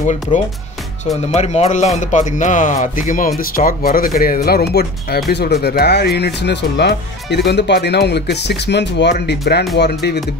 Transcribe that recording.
12 Pro. So இந்த மாதிரி மாடல்லாம் வந்து பார்த்திங்கன்னா அதிகமாக வந்து ஸ்டாக் வரது கிடையாது. இதெல்லாம் ரொம்ப எப்படி சொல்கிறது, ரேர் யூனிட்ஸ்னு சொல்லலாம். இதுக்கு வந்து பார்த்தீங்கன்னா உங்களுக்கு 6 months warranty, brand warranty with.